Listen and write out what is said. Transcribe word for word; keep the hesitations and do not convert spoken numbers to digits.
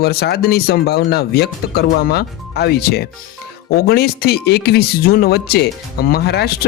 વરસાદની સંભાવના વ્યક્ત કરવામાં આવી છે. ઓગણીસથી એકવીસ જૂન વચ્ચે મહારાષ્ટ્ર.